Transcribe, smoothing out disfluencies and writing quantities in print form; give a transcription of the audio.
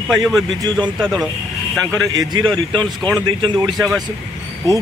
ପାଇବ ବିଜୁ ଜନତା ଦଳ ତାଙ୍କର ଏଜିର ରିଟର୍ଣ୍ଣସ୍ କ'ଣ ଦେଇଛନ୍ତି ଓଡ଼ିଶାବାସୀ? କେଉଁ?